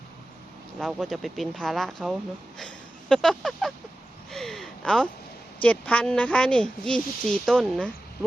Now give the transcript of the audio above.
เราก็จะไปเป็นภาระเขาเนาะ เอา7,000นะคะนี่24ต้นนะ